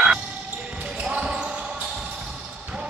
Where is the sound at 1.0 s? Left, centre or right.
Right.